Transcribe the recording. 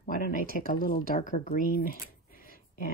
Why don't I take a little darker green?